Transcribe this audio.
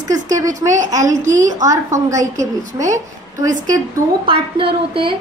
किसके बीच में? एल्गी और फंगाई के बीच में। तो इसके दो पार्टनर होते हैं।